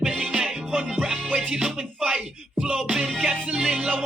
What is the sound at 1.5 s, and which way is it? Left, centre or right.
Music, centre.